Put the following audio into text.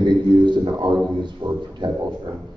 Be used and are used for tadpole shrimp.